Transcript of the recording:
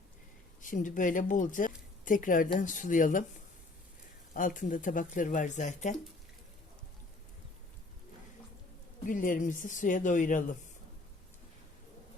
Şimdi böyle bolca tekrardan sulayalım. Altında tabakları var zaten. Güllerimizi suya doyuralım.